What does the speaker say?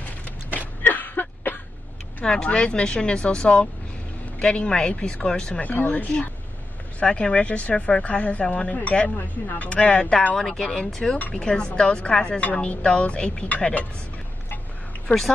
Today's mission is also getting my AP scores to my college, so I can register for classes I want to get, that I want to get into, because those classes will need those AP credits. For some